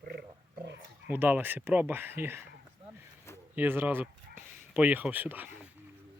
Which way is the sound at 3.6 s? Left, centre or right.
Right.